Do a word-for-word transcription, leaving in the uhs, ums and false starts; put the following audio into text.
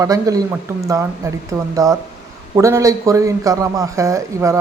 படங்களில் மட்டும்தான் நடித்து வந்தார். உடல்நலக் குறைவின் காரணமாக இவரால்.